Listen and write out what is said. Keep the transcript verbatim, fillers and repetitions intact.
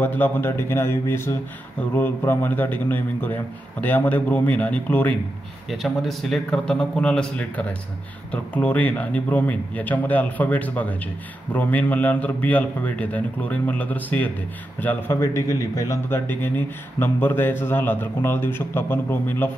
सुरुवातीला आपण त्या ठिकाणी I U B S रूलप्रमाणे त्या ठिकाणी नेमिंग करूया. आता यामध्ये ब्रोमिन आणि क्लोरीन याच्यामध्ये सिलेक्ट करताना कोणाला सिलेक्ट करायचं, तर क्लोरीन आणि ब्रोमिन याच्यामध्ये अल्फाबेट्स बघायचे. ब्रोमिन म्हणल्यानंतर बी अल्फाबेट येते आणि क्लोरीन म्हणलं तर सी येते. म्हणजे अल्फाबेटिकली पहिल्यांदा त्या ठिकाणी नंबर द्यायचा झाला तर कुणाला देऊ शकतो आपण, ब्रोमिनला.